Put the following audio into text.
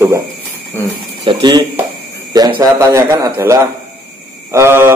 Coba. Jadi yang saya tanyakan adalah.